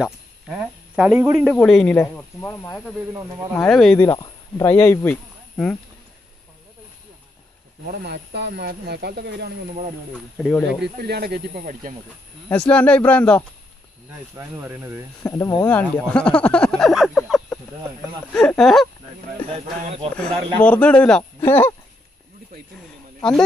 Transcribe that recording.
ചളിയും കൂടി ഉണ്ട്, പൊളി കഴിഞ്ഞില്ലേ? മഴ പെയ്തില്ല, ഡ്രൈ ആയിപ്പോയി. അടിപൊളിയാവും. നെസ്ലോ, എന്റെ അഭിപ്രായം എന്താ? എന്റെ മുഖം കാണില്ല, പുറത്ത് വിടൂല. എന്റെ.